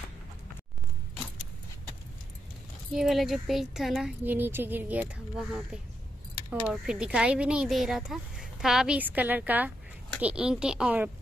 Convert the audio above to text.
ये वाला जो पेज था ना, ये नीचे गिर गया था वहाँ पे, और फिर दिखाई भी नहीं दे रहा था। था भी इस कलर का कि ईंटें और।